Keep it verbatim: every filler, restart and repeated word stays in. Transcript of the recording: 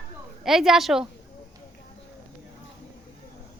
এই যে আসো।